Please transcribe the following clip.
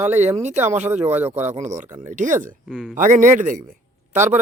নাহলে এমনিতে আমার সাথে যোগাযোগ করার কোনো দরকার নেই, ঠিক আছে? আগে নেট দেখবে, তারপরে।